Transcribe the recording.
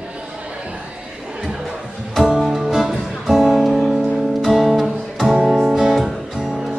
(no speech)